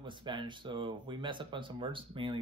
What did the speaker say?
With Spanish, so if we mess up on some words, mainly.